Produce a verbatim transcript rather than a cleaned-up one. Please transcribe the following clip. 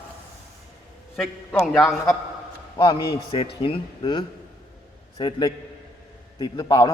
เช็คร่องยางนะครับ ว่ามีเศษหินหรือ เศษเหล็ก ติดหรือเปล่านะ